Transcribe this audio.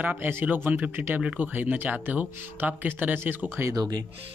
अगर आप एसिलोक 150 टैबलेट को खरीदना चाहते हो तो आप किस तरह से इसको खरीदोगे?